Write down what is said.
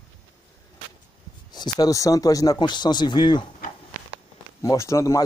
Cícero Santos hoje na construção civil, mostrando mais.